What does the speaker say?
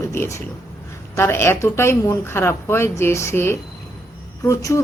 দিয়েছিল। তার এতটাই মন খারাপ হয় যে সে প্রচুর।